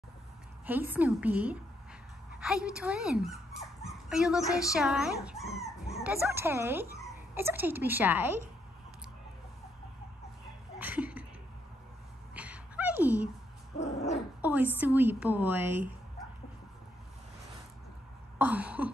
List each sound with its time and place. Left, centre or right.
0.7 s speech: centre
10.8 s a sound: centre
12.4 s a sound: centre
13.7 s dog: left
14.4 s speech: centre
18.4 s speech: centre